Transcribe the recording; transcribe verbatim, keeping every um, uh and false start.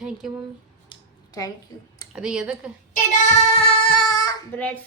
Thank you mummy. Thank you. ಅದು ಎದಕ್ಕೆ? Bread.